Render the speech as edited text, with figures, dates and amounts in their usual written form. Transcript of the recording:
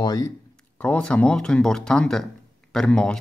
Poi, cosa molto importante per molti,